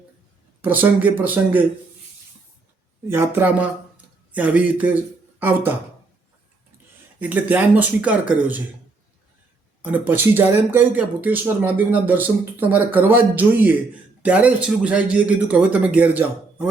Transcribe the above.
પ્રસંગે પ્રસંગે યાત્રામાં એ આવી રીતે આવતા, એટલે ત્યાં એમનો સ્વીકાર કર્યો છે. અને પછી જ્યારે એમ કહ્યું કે આ ભૂતેશ્વર મહાદેવના દર્શન તો તમારે કરવા જ જોઈએ, ત્યારે શ્રી ગુસાઈજીએ કીધું કે હવે તમે ઘેર જાઓ. હવે.